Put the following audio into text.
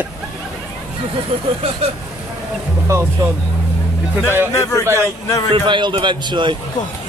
Well done. You prevailed, never again, never prevailed eventually.